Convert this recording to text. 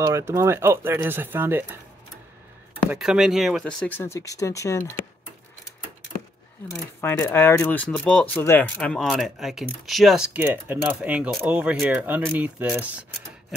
Right at the moment. Oh, there it is. I found it. If I come in here with a 6-inch extension and I find it, I already loosened the bolt, so there, I'm on it. I can just get enough angle over here underneath this.